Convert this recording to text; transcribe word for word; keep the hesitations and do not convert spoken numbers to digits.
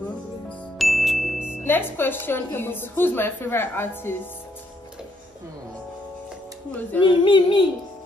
Next question is, who's my favorite artist? Hmm. Who is Me, me, me.